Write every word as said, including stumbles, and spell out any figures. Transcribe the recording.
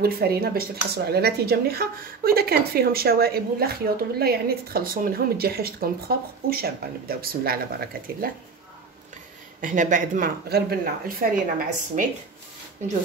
والفرينه باش تتحصلوا على نتيجة مليحة، وإذا كانت فيهم شوائب ولا خيوط ولا يعني تتخلصوا منهم، تجي حاجتكم propre وشابه. نبداو بسم الله على بركة الله. هنا بعد ما غربلنا الفرينة مع السميد نجوز.